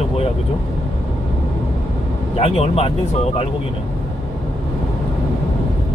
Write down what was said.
뭐야, 그죠? 양이 얼마 안 돼서 말고기는.